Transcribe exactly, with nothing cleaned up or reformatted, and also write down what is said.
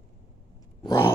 Wrong.